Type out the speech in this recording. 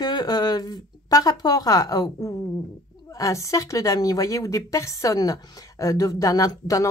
Que par rapport à un cercle d'amis, vous voyez, ou des personnes d'un